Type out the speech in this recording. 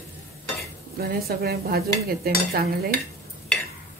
धने सगळे भाजून घेते मी चांगले.